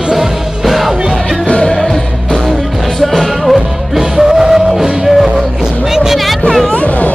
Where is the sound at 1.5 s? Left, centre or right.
Left.